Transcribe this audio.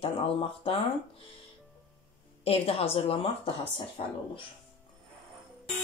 Almaqdan evdə hazırlamaq daha sərfəli olur.